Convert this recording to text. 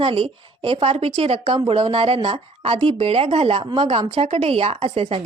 म्हणाले, FRPची रक्कम बुडवणाऱ्यांना आधी बेड्या घाला, मग आमच्याकडे या, असे सांगितले.